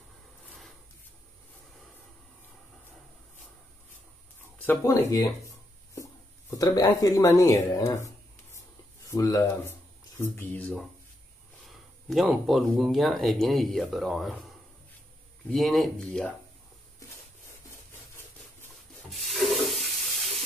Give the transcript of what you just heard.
Sapone che potrebbe anche rimanere sul viso. Vediamo un po' l'unghia e viene via però. Viene via.